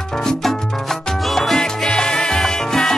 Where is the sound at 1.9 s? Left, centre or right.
Centre.